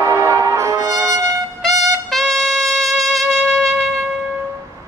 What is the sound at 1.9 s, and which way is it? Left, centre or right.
Trumpet, centre.